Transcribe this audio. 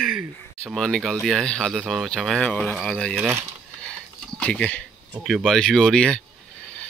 सामान निकाल दिया है, आधा सामान बचा हुआ है और आधा ये रहा, ठीक है। ओके, बारिश भी हो रही है।